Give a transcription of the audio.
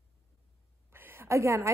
Again, I